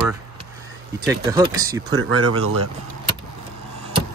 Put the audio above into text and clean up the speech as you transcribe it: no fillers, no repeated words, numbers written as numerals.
You take the hooks, you put it right over the lip.